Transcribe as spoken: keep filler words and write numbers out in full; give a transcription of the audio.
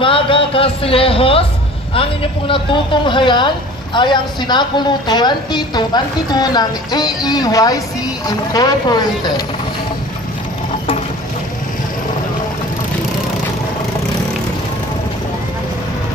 Umaga, Castillejos, ang inyo pong natutunghayan ay ang Sinakulo twenty twenty-two ng A E Y C Incorporated.